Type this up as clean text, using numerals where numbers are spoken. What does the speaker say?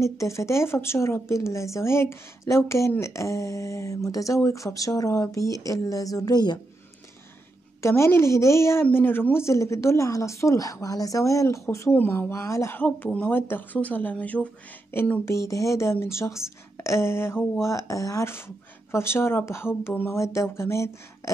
فتاة فبشارة بالزواج، لو كان متزوج فبشارة بالذرية. كمان الهدية من الرموز اللي بتدل على الصلح وعلى زوال الخصومة وعلى حب ومودة، خصوصا لما يشوف انه بيتهادى من شخص هو عارفه، فبشارة بحب ومودة. وكمان.